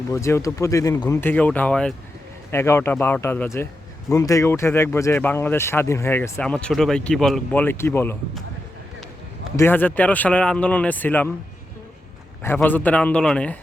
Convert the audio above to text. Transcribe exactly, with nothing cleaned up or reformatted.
যেহেতু প্রতিদিন ঘুম থেকে ওঠা হয় এগারোটা বারোটা বাজে, ঘুম থেকে উঠে দেখবো যে বাংলাদেশ স্বাধীন হয়ে গেছে। আমার ছোটো ভাই কী বল বলে কি বলো। দুই হাজার তেরো সালের আন্দোলনে ছিলাম, হেফাজতের আন্দোলনে।